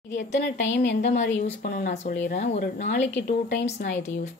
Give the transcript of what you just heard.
இது எத்தனை டைம் எந்த மாதிரி யூஸ் பண்ணணும்னு நான் சொல்லிடுறேன். ஒரு நாளைக்கு 2 டைம்ஸ் நான் இது யூஸ்.